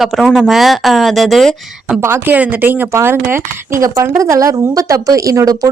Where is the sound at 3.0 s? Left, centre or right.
Right.